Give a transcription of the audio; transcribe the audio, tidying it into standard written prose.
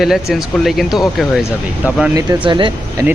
Change করলে কিন্তু ওকে হয়ে যাবে। তো আপনারা নিতে চাইলে।